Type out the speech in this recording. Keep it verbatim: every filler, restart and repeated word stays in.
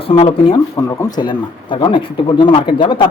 Personal opinion, কোনো রকম সেলের না। তার কারণ একষট্টি পর্যন্ত মার্কেট যাবে। তার।